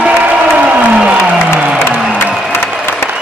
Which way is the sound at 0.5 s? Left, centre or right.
Right.